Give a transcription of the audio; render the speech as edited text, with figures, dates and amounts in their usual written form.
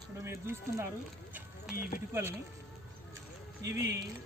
ఇప్పుడు మీరు చూస్తున్నారు ఈ ఇటుకల్ని. ఇవి.